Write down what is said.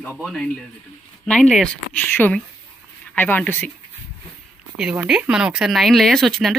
Above 9 layers. 9 layers. Show me, I want to see. ఇదిగోండి, మనం ఒకసారి 9 లేయర్స్ వచ్చిందంటే.